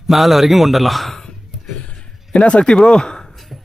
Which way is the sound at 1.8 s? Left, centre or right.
Left.